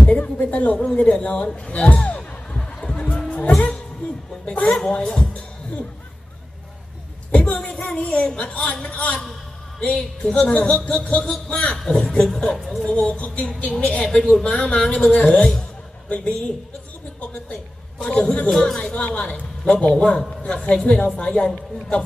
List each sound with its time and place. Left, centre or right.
0.0 s music: left
0.9 s a man's voice: left
2.0 s music: left
4.0 s a sound: left
4.7 s a sound: centre
7.2 s a sound: left
7.7 s a man's voice: left
12.5 s a woman's voice: centre
13.0 s a man's voice: centre
18.0 s a man's voice: centre
20.2 s a man's voice: centre
20.9 s speech: left
21.2 s a man's voice: centre